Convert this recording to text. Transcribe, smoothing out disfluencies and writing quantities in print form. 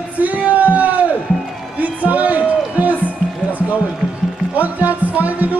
Ziel! Die Zeit, Chris! Nee, das glaube ich nicht. Unter 2 Minuten.